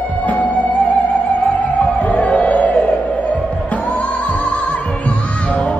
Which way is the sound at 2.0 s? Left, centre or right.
Left.